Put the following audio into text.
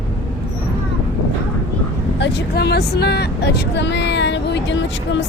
Açıklamaya yani bu videonun açıklamasına.